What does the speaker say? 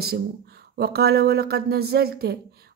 وقال: ولقد نزلت.